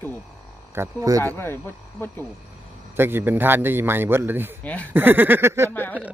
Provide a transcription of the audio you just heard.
จูบ กัดเพื่อ ผู้ประกาศบ่ได้บ่จูบ จักสิเป็นท่านจักสิไหม้เบิดเลยนี่ เนี่ย ส่วนมากมันจะ